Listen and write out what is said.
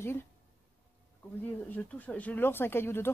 Comme dire, je touche, je lance un caillou dedans.